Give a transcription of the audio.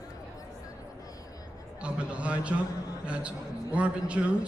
Up in the high jump, that's Marvin Jones.